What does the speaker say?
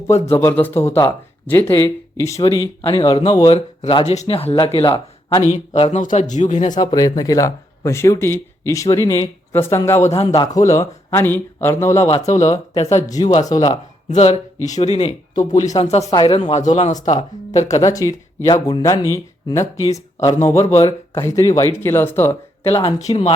खूपच जबरदस्त होता, जेथे ईश्वरी आणि अर्णववर राजेशने हल्ला केला आणि अर्णवचा जीव घेण्याचा प्रयत्न केला. पण शेवटी ईश्वरीने प्रसंगावधान दाखवलं आणि अर्णवला वाचवलं, त्याचा जीव वाचवला. जर ईश्वरीने तो पोलिसांचा सायरन वाजवला नसता तर कदाचित या गुंडांनी नक्कीच अर्णवबरोबर काहीतरी वाईट केलं असतं, त्याला आणखीन.